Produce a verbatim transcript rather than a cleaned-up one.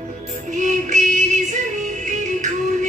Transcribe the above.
ये तेरी ज़मीं तेरे खून।